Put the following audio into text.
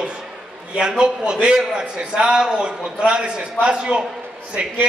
Y al no poder accesar o encontrar ese espacio, se quedan.